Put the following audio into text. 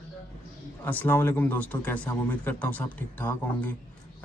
अस्सलाम वालेकुम दोस्तों, कैसे हैं आप? उम्मीद करता हूँ सब ठीक ठाक होंगे।